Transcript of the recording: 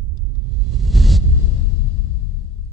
(no speech)